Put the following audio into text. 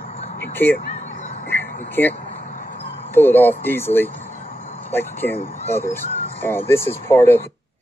You can't pull it off easily like you can others. This is part of.